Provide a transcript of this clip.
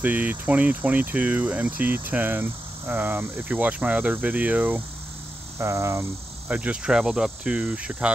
The 2022 MT10. If you watch my other video, I just traveled up to Chicago.